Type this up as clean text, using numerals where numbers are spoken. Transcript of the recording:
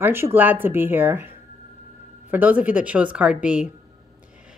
Aren't you glad to be here? For those of you that chose card B.